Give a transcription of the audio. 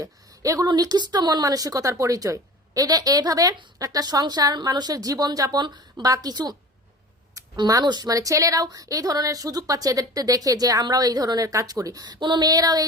এগুলো নিকৃষ্ট মন মানসিকতার পরিচয়। এটা এইভাবে একটা সংসার, মানুষের জীবনযাপন বা কিছু মানুষ মানে ছেলেরাও এই ধরনের সুযোগ পাচ্ছে এদের দেখে যে আমরাও এই ধরনের কাজ করি, কোনো মেয়েরাও এই।